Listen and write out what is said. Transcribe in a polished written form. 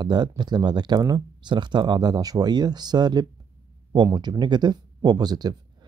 أعداد مثل ما ذكرنا، سنختار أعداد عشوائية سالب وموجب، negative و positive.